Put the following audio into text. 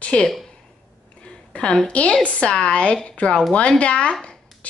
2. Come inside, draw 1 dot,